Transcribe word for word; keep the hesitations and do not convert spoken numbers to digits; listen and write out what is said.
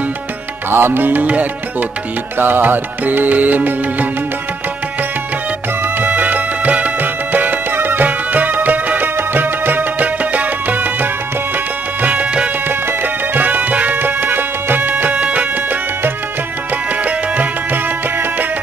আমি এক পতিতার প্রেমী।